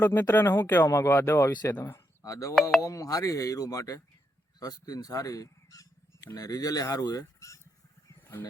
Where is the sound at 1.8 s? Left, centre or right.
Left.